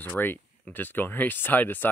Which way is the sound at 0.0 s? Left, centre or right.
Left.